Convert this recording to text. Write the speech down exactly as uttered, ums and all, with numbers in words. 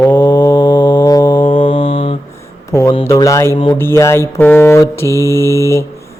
ஓம் பூந்துழாய் முடியாய் போற்றி.